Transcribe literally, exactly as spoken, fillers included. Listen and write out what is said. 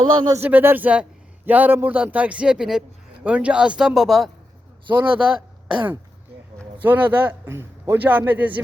Allah nasip ederse yarın buradan taksiye binip önce Aslan Baba, sonra da sonra da Hoca Ahmet Yesevi.